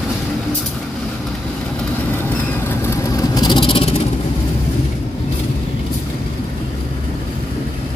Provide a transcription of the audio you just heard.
(no speech)